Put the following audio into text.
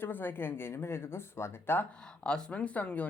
ಕಿರಣ್ಗೆ ನಿಮ್ಮೆಲ್ಲರಿಗೂ ಸ್ವಾಗತ. ಸ್ಟೂಡೆಂಟ್ಸ್, ನಮಗೆ.